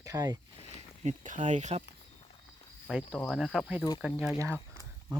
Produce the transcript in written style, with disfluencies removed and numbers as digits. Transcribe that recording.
ไข่ เห็ดไข่ครับ ไปต่อนะครับ ให้ดูกันยาวๆ มา